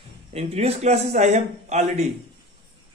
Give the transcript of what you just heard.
In previous classes I have already